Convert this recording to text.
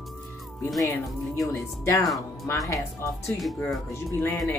Be laying them units down. My hat's off to you, girl, because you be laying that.